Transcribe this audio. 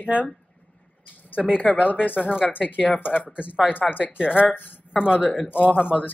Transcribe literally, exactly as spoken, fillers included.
Him to make her relevant, so he don't gotta take care of her forever, because he's probably tired of taking care of her, her mother, and all her mother's.